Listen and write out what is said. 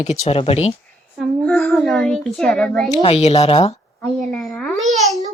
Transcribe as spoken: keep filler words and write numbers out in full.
చొరబడి, సమూహంలోనికి చొరబడి, అయ్యలారా, అయ్యలారా.